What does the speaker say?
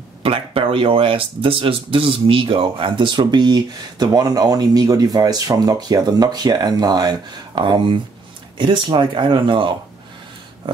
BlackBerry OS. This is MeeGo, and this will be the one and only MeeGo device from Nokia, the Nokia N9. It is like, I don't know.